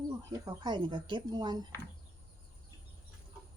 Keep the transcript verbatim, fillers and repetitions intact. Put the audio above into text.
เห็ดเขาไข่นี่ก็เก็บม่วน